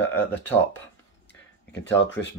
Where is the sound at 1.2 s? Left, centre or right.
Left.